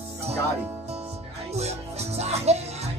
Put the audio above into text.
Scotty. We'll fix our hair.